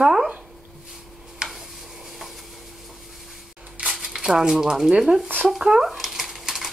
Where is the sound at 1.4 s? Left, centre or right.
Right.